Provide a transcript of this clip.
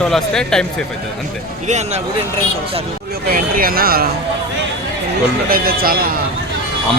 వాళ్ళు వస్తే time safe అవుతుంది, అంతే. ఇదే అన్న గుడి ఎంట్రన్స్. ఒకసారి గుడి యొక్క ఎంట్రీ అన్న, ఇక్కడ చూసినట్టయితే చాలా.